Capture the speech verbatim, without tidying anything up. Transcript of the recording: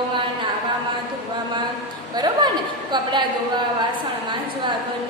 નાહવામાં, ધોવામાં, બરોબર ને? કપડાં ધોવા, વાસણ માંજવા, ઘરની.